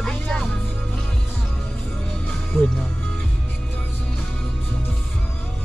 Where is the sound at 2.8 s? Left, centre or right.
Left.